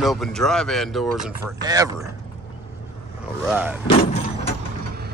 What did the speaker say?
Open dry van doors in forever. All right.